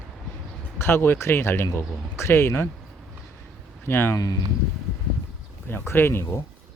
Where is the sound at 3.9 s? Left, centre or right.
Left.